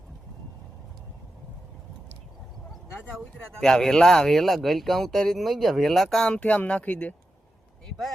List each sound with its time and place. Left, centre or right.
3.1 s speech: centre
6.3 s speech: centre